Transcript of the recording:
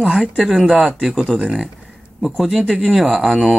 が入ってるんだっていうことでね、個人的には、